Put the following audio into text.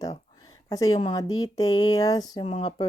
Kasi yung mga details, yung mga